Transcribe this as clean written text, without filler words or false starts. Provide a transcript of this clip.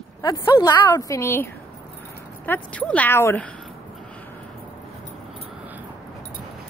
That's so loud, Finny. That's too loud.